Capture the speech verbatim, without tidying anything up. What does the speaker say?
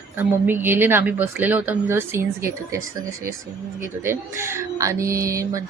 तर मम्मी गेले ना, आम्ही बसलेलो होतो. मी जवळ सीन्स घेत होते, असे सगळे सगळे सीन्स घेत होते आणि.